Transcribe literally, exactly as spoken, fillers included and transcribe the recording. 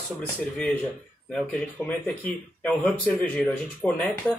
Sobre cerveja, né? O que a gente comenta é que é um hub cervejeiro. A gente conecta.